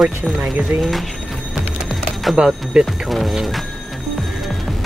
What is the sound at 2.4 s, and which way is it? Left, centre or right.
Speech, right.